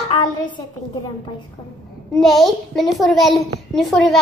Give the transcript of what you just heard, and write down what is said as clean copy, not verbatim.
Aldrig sett en grön bajskorv. Nej, men nu får du väl.